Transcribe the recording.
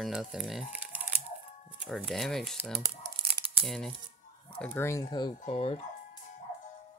Nothing, man. Or damage them. Any. A green code card.